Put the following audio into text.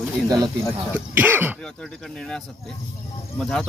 एकाला तीन. अच्छा. ट्री ऑथॉरिटीकडे निर्णय असतात ते. मग झाड.